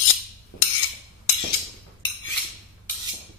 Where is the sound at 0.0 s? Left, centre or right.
Left.